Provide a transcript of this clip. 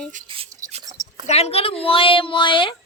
গান করো ময়ে ময়ে।